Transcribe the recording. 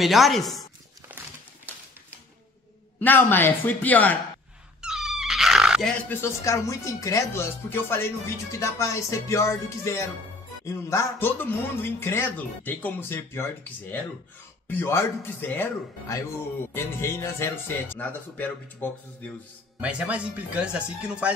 Melhores? Não, mas fui pior. E aí as pessoas ficaram muito incrédulas porque eu falei no vídeo que dá pra ser pior do que zero. E não dá? Todo mundo incrédulo. Tem como ser pior do que zero? Pior do que zero? Aí o Enreina 07. Nada supera o beatbox dos deuses. Mas é mais implicância assim que não faz.